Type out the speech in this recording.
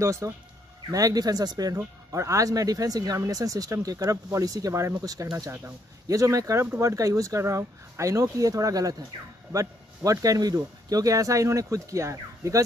दोस्तों, मैं एक डिफेंस एस्पिरेंट हूँ और आज मैं defence examination system के करप्ट पॉलिसी के बारे में कुछ कहना चाहता हूँ। ये जो मैं करप्ट वर्ड का यूज़ कर रहा हूँ, I know कि ये थोड़ा गलत है, but what can we do, क्योंकि ऐसा इन्होंने खुद किया है। Because